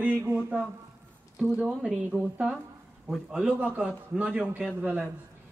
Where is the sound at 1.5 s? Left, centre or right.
Centre.